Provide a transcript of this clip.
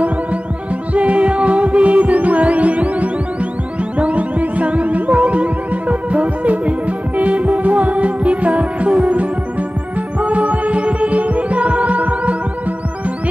J'ai envie de noyer dans tes seins mon feu porcinet et mon loin qui farfouille. Oh, Elina.